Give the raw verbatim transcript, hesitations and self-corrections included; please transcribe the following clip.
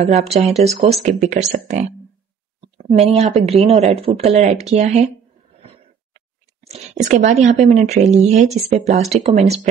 अगर आप चाहें तो इसको स्किप भी कर सकते हैं। मैंने यहाँ पे ग्रीन और red food colour add किया है। इसके बाद यहाँ पे मैंने ट्रे ली है जिसपे प्लास्टिक को मैंने।